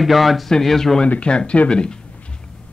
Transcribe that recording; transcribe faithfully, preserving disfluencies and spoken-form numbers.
God sent Israel into captivity.